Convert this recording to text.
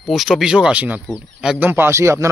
Post অফিসও Kashinathpur, একদম পাশেই আপনারা।